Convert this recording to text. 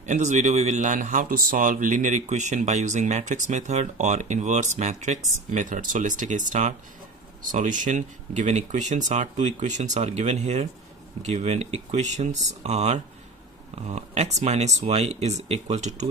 In this video we will learn how to solve linear equation by using matrix method or inverse matrix method. So let's take a start. Solution. Given equations are, two equations are given here. Given equations are x minus y is equal to 2.